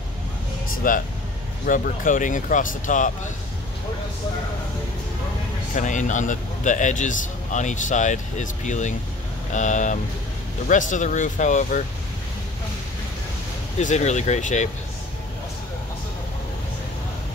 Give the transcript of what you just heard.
So that rubber coating across the top, kind of in on the edges on each side, is peeling. The rest of the roof, however, is in really great shape.